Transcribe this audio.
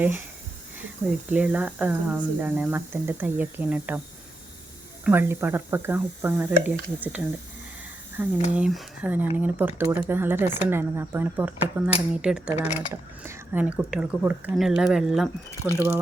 വീട്ടിലുള്ള എന്താണ് മത്തന്റെ തൈയൊക്കെയാണ് കേട്ടോ. വള്ളിപ്പടർപ്പൊക്കെ ഉപ്പ അങ്ങനെ റെഡിയാക്കി വെച്ചിട്ടുണ്ട്. അങ്ങനെ അത് ഞാനിങ്ങനെ പുറത്തു കൂടെയൊക്കെ നല്ല രസമുണ്ടായിരുന്നു. അപ്പോൾ അങ്ങനെ പുറത്തൊക്കെ ഒന്ന് ഇറങ്ങിയിട്ട് എടുത്തതാണ് കേട്ടോ. അങ്ങനെ കുട്ടികൾക്ക് കൊടുക്കാനുള്ള വെള്ളം കൊണ്ടുപോകാൻ.